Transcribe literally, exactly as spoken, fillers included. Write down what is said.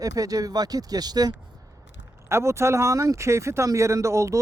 Epeyce bir vakit geçti. Ebu Talha'nın keyfi tam yerinde olduğu.